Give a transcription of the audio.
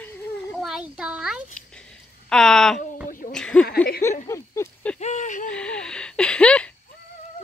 Oh, I die? Oh, you're right.